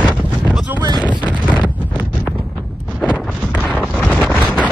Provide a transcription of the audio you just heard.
Wat een week.